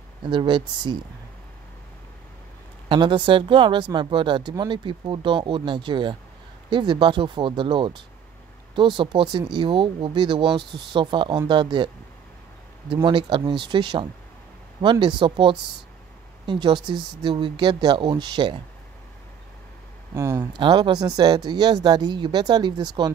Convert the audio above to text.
in the Red Sea. Another said, "Go and rest, my brother. Demonic people don't hold Nigeria. Leave the battle for the Lord. Those supporting evil will be the ones to suffer under the demonic administration. When they support injustice, they will get their own share." Another person said, "Yes, Daddy, you better leave this country.